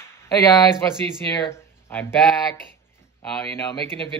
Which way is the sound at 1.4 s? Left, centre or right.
Centre.